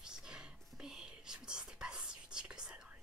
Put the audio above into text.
Mais je me dis c'était pas si utile que ça dans le